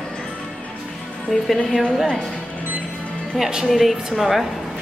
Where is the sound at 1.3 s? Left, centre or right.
Centre.